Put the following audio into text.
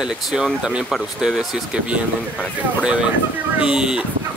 Elección también para ustedes si es que vienen, para que prueben y